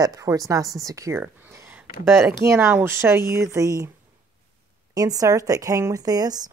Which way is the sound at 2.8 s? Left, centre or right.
Right.